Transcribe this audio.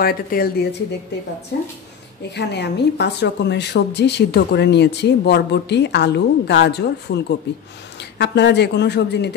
কড়াইতে তেল দিয়েছি, দেখতেই পাচ্ছেন। এখানে আমি 5 রকমের সবজি সিদ্ধ করে নিয়েছি, বরবটি, আলু, গাজর, ফুলকপি। আপনারা যে কোনো সবজি নিতে